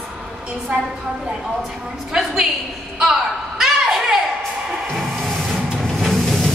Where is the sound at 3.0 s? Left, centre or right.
Centre.